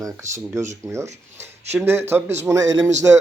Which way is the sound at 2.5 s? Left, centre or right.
Right.